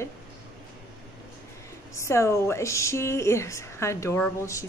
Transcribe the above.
So she is adorable. She's